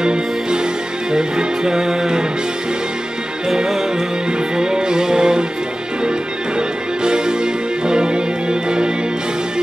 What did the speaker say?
Every time, and for all time.